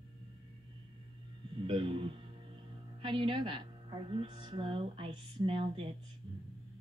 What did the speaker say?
Boom. How do you know that? Are you slow? I smelled it.